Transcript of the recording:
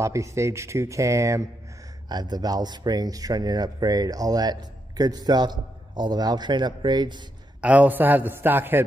Sloppy Stage 2 cam. I have the valve springs, trunnion upgrade, all that good stuff, all the valve train upgrades. I also have the Stockhead